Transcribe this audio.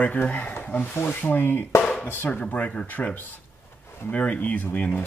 Breaker. Unfortunately, the circuit breaker trips very easily in this.